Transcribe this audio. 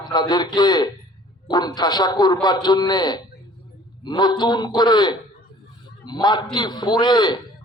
আপনাদেরকে কোণঠাসা করবার জন্যে নতুন করে মাটি ফুঁড়ে।